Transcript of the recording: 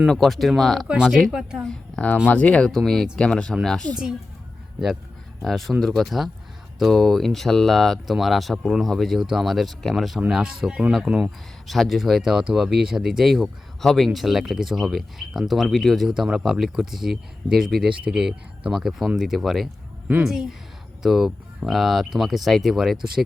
কষ্টের মাঝে কথা মাঝে তুমি ক্যামেরার সামনে আসছো। জি। যাক, সুন্দর কথা। তো ইনশাল্লাহ তোমার আশা পূরণ হবে, যেহেতু আমাদের ক্যামেরার সামনে আসছো, কোনো না কোনো সাহায্য সহায়তা অথবা বিয়ে শাদী যেই হোক হবে ইনশাল্লাহ, একটা কিছু হবে। কারণ তোমার ভিডিও যেহেতু আমরা পাবলিক করতেছি, দেশ বিদেশ থেকে তোমাকে ফোন দিতে পারে, জি। তো তোমাকে চাইতে পারে, তো সে।